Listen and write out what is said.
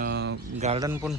Garden पण.